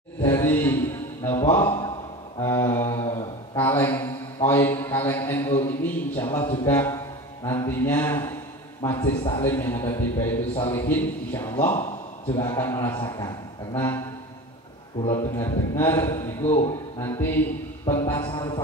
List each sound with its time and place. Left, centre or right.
0.2 s a man's voice: centre
11.6 s a man's voice: left
12.4 s a man's voice: centre
15.0 s a man's voice: left
15.3 s a man's voice: centre
16.4 s a man's voice: left
17.0 s a man's voice: centre